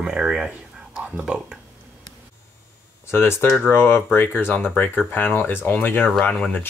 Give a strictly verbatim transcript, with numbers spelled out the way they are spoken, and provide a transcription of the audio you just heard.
Area on the boat. So this third row of breakers on the breaker panel is only gonna run when the